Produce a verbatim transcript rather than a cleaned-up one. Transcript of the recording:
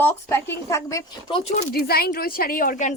Box packing থাকবে, প্রচুর design রয়েছে। আর এই অর্গান।